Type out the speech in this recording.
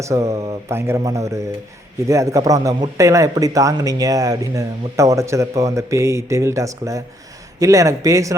So பயங்கரமான ஒரு இது. அதுக்கப்புறம் அந்த முட்டையெல்லாம் எப்படி தாங்குனீங்க அப்படின்னு, முட்டை உடச்சதப்போ அந்த பேய் டெவில் டாஸ்கில் இல்லை எனக்கு பேசினா.